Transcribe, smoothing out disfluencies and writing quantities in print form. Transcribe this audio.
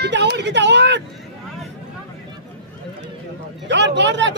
Get out, get out.